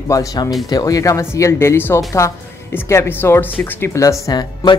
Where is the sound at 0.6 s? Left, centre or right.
Left.